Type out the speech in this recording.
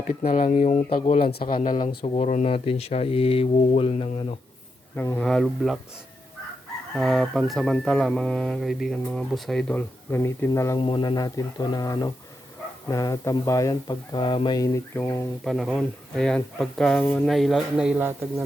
Na lang yung tagulan, saka na lang siguro natin siya i-wall ng ano, ng hollow blocks. Pansamantala mga kaibigan, mga boss idol, gamitin na lang muna natin to na ano, na tambayan pagka mainit yung panahon. Ayan, pagka nailatag na.